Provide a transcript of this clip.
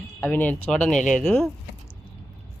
అవి నేను చూడనే లేదు.